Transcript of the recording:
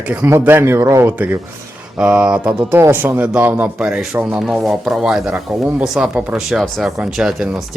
Всяких модемів, роутерів. Та до того, що недавно перейшов на нового провайдера Колумбуса, попрощався окончательно з.